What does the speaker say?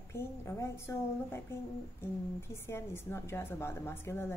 Pain, alright, so low back pain in TCM is not just about the muscular.